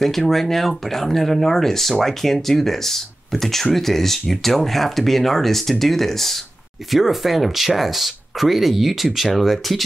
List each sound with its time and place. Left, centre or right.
0.0 s speech: centre
6.9 s speech: centre